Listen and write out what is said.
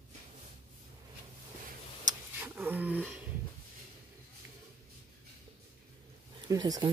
I'm just gonna